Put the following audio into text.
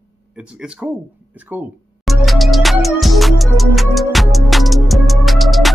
It's cool. It's cool.